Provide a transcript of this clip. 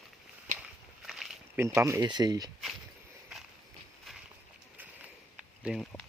เป็นปั๊ม AC ดึง